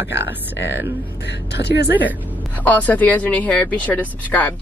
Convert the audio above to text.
Podcast and talk to you guys later. Also, if you guys are new here, be sure to subscribe.